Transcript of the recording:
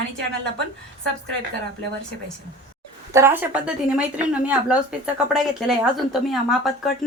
आणि चॅनलला पण सबस्क्राईब करा आपल्या वर्षा फॅशन. तर अशा पद्धतीने मैत्रिणींनो, मी हा ब्लाऊज पीसचा कपडा घेतलेला आहे. अजून तर मी हा मापात कट.